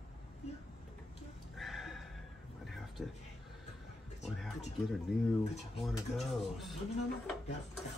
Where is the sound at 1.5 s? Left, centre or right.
Centre.